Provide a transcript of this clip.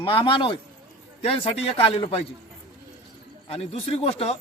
महामानव आहेत त्यांसाठी एक आलेलं पाहिजे. आणि दुसरी गोष्ट.